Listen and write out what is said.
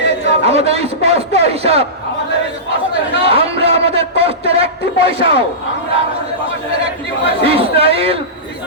আমাদের স্পষ্ট হিসাব, আমরা আমাদের কষ্টের একটি পয়সাও ইসরায়েল।